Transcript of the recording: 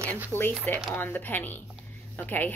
And place it on the penny. Okay.